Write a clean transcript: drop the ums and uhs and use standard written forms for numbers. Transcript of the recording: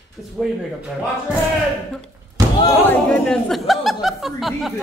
It's way big up there. Watch your head! Oh my goodness. That was like 3D.